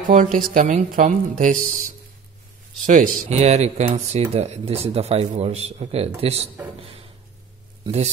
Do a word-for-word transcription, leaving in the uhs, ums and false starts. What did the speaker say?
Volt is coming from this switch. Here you can see the this is the five volts. Okay, this this.